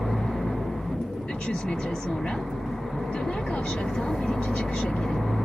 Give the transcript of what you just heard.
300 metre sonra döner kavşaktan birinci çıkışa girin.